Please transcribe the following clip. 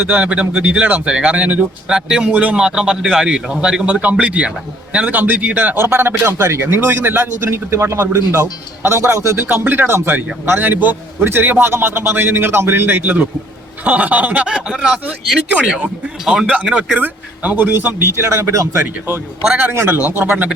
അതിനെപ്പറ്റി നമുക്ക് ഡീറ്റെയിൽ ആയിട്ട് സംസാരിക്കാം. കാരണം ഞാനൊരു അറ്റയും മൂലവും മാത്രം പറഞ്ഞിട്ട് കാര്യമില്ല. സംസാരിക്കുമ്പോൾ അത് കംപ്ലീറ്റ് ചെയ്യണ്ട. ഞാനത് കംപ്ലീറ്റ് ചെയ്തിട്ട് ഉറപ്പായിട്ട് അതിനെപ്പറ്റി സംസാരിക്കാം. നിങ്ങൾ ചോദിക്കുന്ന എല്ലാ ചോദ്യത്തിനും എനിക്ക് കൃത്യമായിട്ടുള്ള മറുപടി ഉണ്ടാവും. അത് നമുക്കൊരു അവസരത്തിൽ കംപ്ലീറ്റ് ആയിട്ട് സംസാരിക്കാം. കാരണം ഞാനിപ്പോൾ ഒരു ചെറിയ ഭാഗം മാത്രം പറഞ്ഞു കഴിഞ്ഞാൽ നിങ്ങൾ തമ്മിലിൽ ടൈറ്റിൽ അത് വെക്കും. അങ്ങനെ ലാസ്റ്റ് എനിക്ക് പണിയാവും. അതുകൊണ്ട് അങ്ങനെ വെക്കരുത്. നമുക്ക് ഒരു ദിവസം ഡീറ്റെയിൽ ആയിട്ട് അതിനെപ്പറ്റി സംസാരിക്കാം. കുറെ കാര്യങ്ങളുണ്ടല്ലോ, നമുക്ക് ഉറപ്പായിട്ട്.